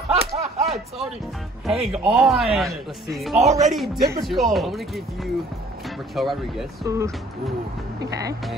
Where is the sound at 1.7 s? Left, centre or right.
Centre.